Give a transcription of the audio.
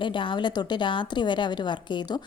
രാവിലെ തൊട്ട് രാത്രി വരെ അവർ വർക്ക് ചെയ്തു.